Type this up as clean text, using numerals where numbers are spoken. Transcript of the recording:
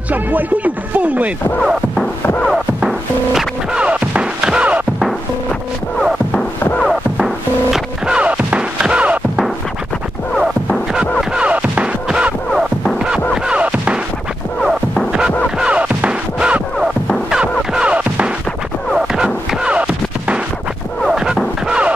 Boy, who you fooling?